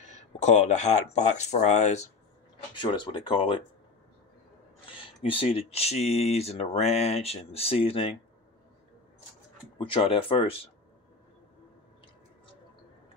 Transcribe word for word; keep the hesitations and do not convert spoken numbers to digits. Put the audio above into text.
We'll call it the hot box fries. I'm sure that's what they call it. You see the cheese and the ranch and the seasoning. We'll try that first.